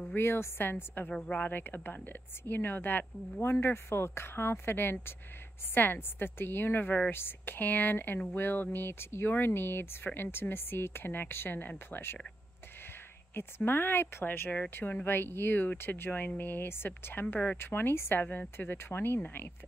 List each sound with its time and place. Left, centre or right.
0.0 s speech: left
13.7 s speech: left
18.2 s speech: left